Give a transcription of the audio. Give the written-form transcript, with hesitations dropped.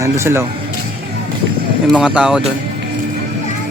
Nandun sila oh. May mga tao doon.